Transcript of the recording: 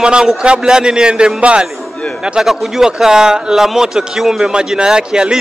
Mwanangu, kabla yani niende mbali, nataka kujua Kalamoto Kiumbe majina yake.